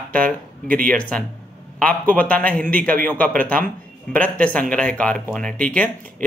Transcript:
Doctor Grierson. आपको बताना है हिंदी कवियों का प्रथम वृत्त संग्रहकार कौन है, ठीक है।